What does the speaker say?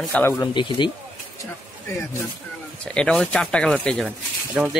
কালারগুলো আমি দেখিয়ে দিই। আচ্ছা, এটার মধ্যে চারটা কালার পেয়ে যাবেন। এটার মধ্যে।